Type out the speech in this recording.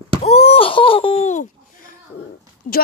Ooh!